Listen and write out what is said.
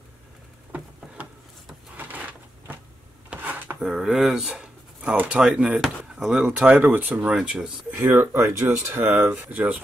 There it is. I'll tighten it a little tighter with some wrenches. Here I just have